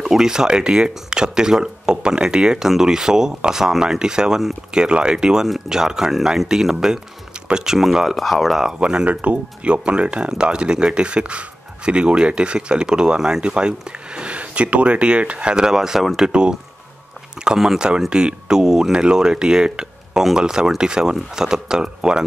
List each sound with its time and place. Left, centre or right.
0.0 s speech: centre
8.7 s speech: centre